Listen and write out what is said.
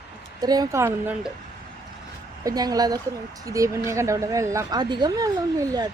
അത്രയും കാണുന്നുണ്ട്. അപ്പം ഞങ്ങളതൊക്കെ നോക്കി. ഇതേ പിന്നെ കണ്ട അവിടെ വെള്ളം, അധികം വെള്ളമൊന്നുമില്ല.